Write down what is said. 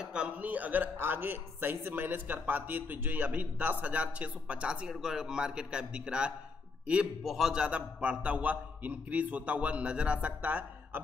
Company अगर आगे सही से मैनेज कर पाती है तो जो अभी 10,685 करोड़ का मार्केट कैप दिख रहा है, ये बहुत ज़्यादा बढ़ता हुआ, इंक्रीज होता हुआ नजर आ सकता है। अब।